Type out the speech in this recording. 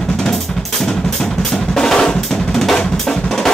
(no speech)